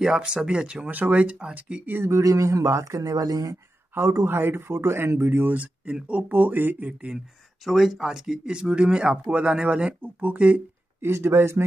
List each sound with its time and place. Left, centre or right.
0.0 s speech: centre
0.8 s speech: right
2.0 s a man's voice: right
4.0 s a man's voice: right
4.3 s speech: right
5.5 s speech: right
7.6 s speech: centre; by 10.6 s right
11.0 s speech: right